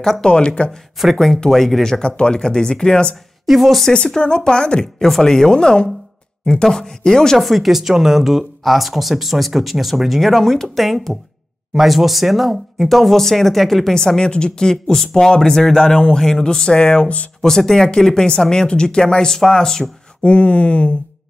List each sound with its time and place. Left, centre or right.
0.2 s speech: left
0.7 s speech: centre
2.0 s speech: left
3.4 s speech: centre
4.5 s speech: left
6.6 s speech: centre
7.3 s speech: centre
13.9 s speech: centre
20.2 s speech: left